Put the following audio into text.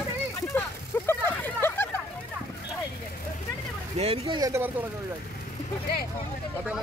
എനിക്ക് എന്റെ പുറത്ത് തുടങ്ങാൻ.